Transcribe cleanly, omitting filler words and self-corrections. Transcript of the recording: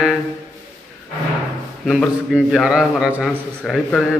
Number screen पे आ रहा है, हमारा चैनल सब्सक्राइब करें।